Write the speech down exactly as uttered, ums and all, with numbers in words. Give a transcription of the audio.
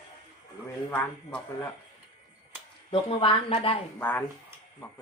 เหม็นหวานบอกไปแล้ว ตกเมื่อวานมาได้ หวานบอกไป